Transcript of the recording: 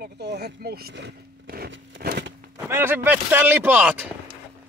Onko tuo het musta? Meinasin vettää lipaat.